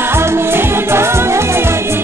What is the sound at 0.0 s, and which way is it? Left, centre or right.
Music, right.